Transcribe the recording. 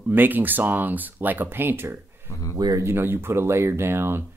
Making songs like a painter, where, you know, you put a layer down.